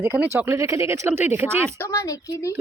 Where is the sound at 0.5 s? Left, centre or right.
Right.